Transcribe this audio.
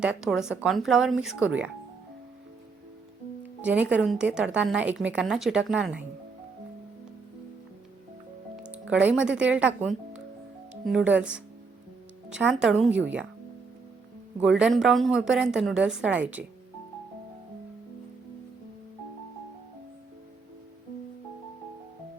त्यात थोडंसं cornflour mix करूया, जेणेकरून ते तळताना एकमेकांना चिटकणार नाही. कढईमध्ये तेल टाकून नूडल्स छान तळून घेऊया. गोल्डन ब्राऊन होईपर्यंत नूडल्स तळायचे.